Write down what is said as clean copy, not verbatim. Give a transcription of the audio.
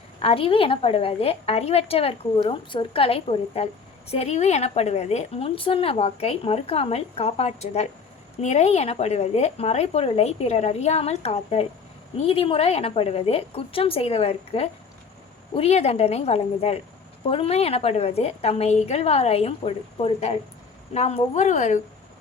அறிவு எனப்படுவது அறிவற்றவர் கூறும் சொற்களைப் பொறுத்தல். செறிவு எனப்படுவது முன் சொன்ன வாக்கை மறுக்காமல் காப்பாற்றுதல். நிறை எனப்படுவது மறைபொருளைப் பிறர் அறியாமல் காத்தல். நீதிமுறை எனப்படுவது குற்றம் செய்தவர்க்கு உரிய தண்டனை வழங்குதல். பொறுமை எனப்படுவது தம்மை இகழ்வாரையும் பொறுத்தல். நாம் ஒவ்வொருவரும்.